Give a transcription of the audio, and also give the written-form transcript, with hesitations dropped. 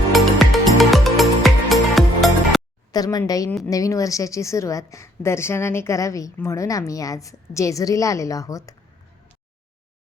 तर मंडळी, नवीन वर्षाची सुरुवात दर्शनाने करावी म्हणून आम्ही आज जेजुरीला आलेलो आहोत.